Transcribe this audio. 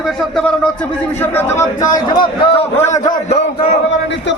স্বার্থে বাড়ানো হচ্ছে। বিজেপি সরকার জবাব চাই, জবাব দাও। জবাব দাও। নিত্য।